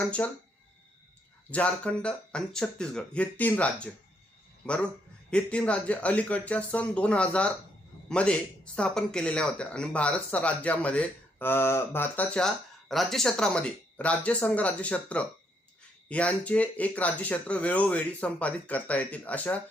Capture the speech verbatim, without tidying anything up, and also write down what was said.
अरुणाचल, झारखंड आणि छत्तीसगड हे तीन राज्य, बरोबर. हे तीन राज्य अलीकडच्या सन दोन हजार मध्ये स्थापन केलेल्या होत्या आणि भारत राज्यामध्ये अं, भारताच्या राज्यक्षेत्रामध्ये राज्यसंघ राज्यक्षेत्र यांचे एक राज्यक्षेत्र वेळोवेळी संपादित करता येतील अशा.